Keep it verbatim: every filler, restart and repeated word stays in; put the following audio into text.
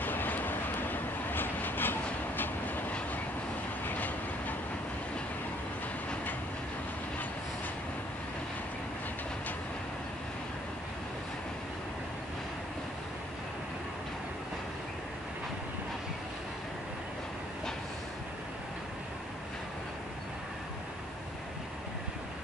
(no speech)